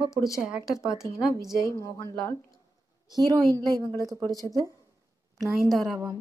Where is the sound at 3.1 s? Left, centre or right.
Right.